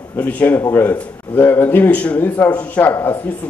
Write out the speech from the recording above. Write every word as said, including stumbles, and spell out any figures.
në liqenin e Pogradecit. Dhe vendimi i Këshillit të Ministrave është i qartë, asnjë.